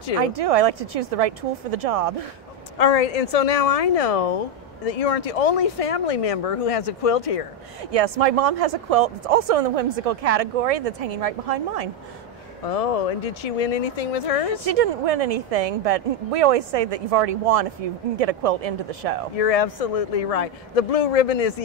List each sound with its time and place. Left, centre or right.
0.2 s speech: right
2.8 s speech: left
7.9 s speech: right
12.6 s speech: left
14.6 s speech: right
19.3 s speech: left